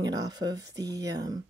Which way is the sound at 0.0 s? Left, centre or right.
Centre.